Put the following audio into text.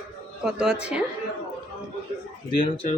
কত আছে? 2 আনা 4।